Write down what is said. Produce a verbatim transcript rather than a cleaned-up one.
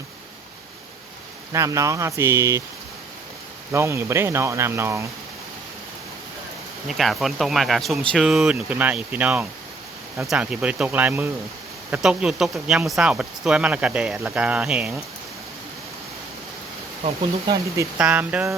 น้ำหนองเฮาสิ ลงอยู่บ่ได้เนาะน้ำหนอง บรรยากาศฝนตกมาก็ชุ่มชื่นขึ้นมาอีกพี่น้อง หลังจากที่บ่ได้ตกหลายมื้อก็ตกอยู่ตกจากยามมื้อเช้าบัดสวยมาแล้วก็แดดแล้วก็แห้ง ขอบคุณทุกท่านที่ติดตามเด้อ